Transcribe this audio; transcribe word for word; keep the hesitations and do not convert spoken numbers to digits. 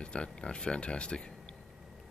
It's not, not fantastic.